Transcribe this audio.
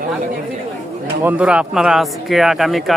বন্ধুরা, আপনারা আজকে আগামীকাল।